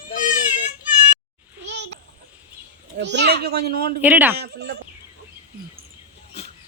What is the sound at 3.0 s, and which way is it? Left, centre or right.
Speech, right.